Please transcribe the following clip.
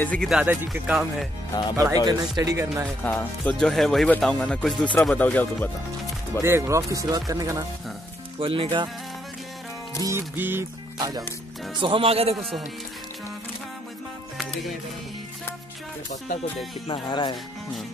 जैसे कि दादाजी का काम है, हाँ, पढ़ाई करना, स्टडी करना है। हाँ तो जो है वही बताऊंगा ना, कुछ दूसरा बताओ क्या तो बता। देख ब्लॉग की शुरुआत करने का ना, हाँ। बोलने का बीप बीप आ जाओ। सोहम आ गया, देखो सोहम, देख रहे हैं ये पत्ता को देख कितना हरा है।